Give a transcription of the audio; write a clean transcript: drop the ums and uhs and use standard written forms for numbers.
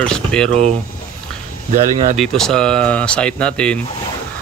Pero dahil nga dito sa site natin,